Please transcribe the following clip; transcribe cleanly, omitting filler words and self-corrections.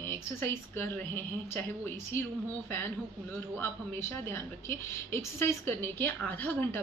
Exercise कर रहे हैं, चाहे वो एसी रूम हो, फ़ैन हो, कूलर हो, आप हमेशा ध्यान रखिए एक्सरसाइज करने के आधा घंटा।